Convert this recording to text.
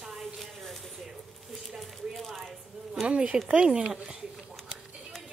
Mommy should clean that.